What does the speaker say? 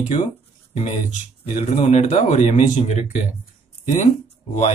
Image. இதிலிருந்து ஒன்று எடுத்தா ஒரு இமேஜ் இங்கே இருக்கு இன் y.